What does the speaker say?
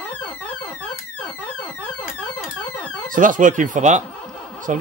So that's working for that. So I'm